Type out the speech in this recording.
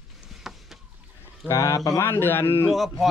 ก็ประมาณเดือน